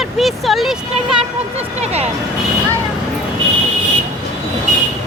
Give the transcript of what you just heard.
Piece 40 টাকা আর 50 টাকা।